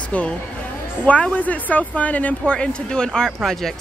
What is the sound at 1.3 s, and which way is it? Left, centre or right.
Speech, centre.